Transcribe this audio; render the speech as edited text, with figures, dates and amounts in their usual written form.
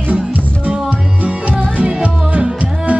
Ușor, că mi-e dor.